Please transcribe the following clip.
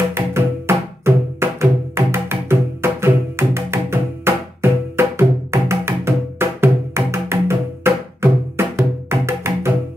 (no speech)